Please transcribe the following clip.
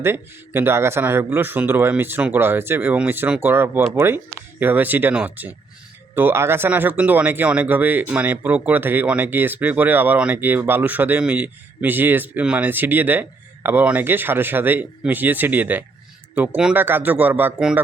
কিন্তু আগাছানাশকগুলো সুন্দরভাবে মিশ্রণ করা হয়েছে এবং মিশ্রণ করার পরপরই এভাবে ছিটানো হচ্ছে। তো আগাছানাশক কিন্তু অনেকে অনেকভাবে মানে প্রয়োগ করে থাকে, অনেকে স্প্রে করে, আবার অনেকে বালুর সাথে মিশিয়ে মানে ছিটিয়ে দেয়, আবার অনেকে সারের সাথে মিশিয়ে ছিটিয়ে দেয়। তো কোনটা কার্যকর বা কোনটা